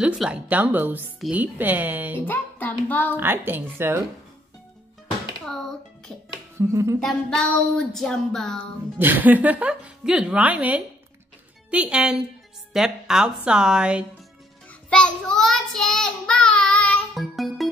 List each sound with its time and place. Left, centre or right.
0.0 s a woman's voice: centre
0.5 s a woman's voice: right
2.1 s speech: left
3.2 s a woman's voice: right
5.4 s a sound: centre
6.7 s music: right
7.0 s a sound: centre
7.8 s speech: centre
8.9 s a woman's voice: right
14.7 s child singing: centre
17.1 s music: centre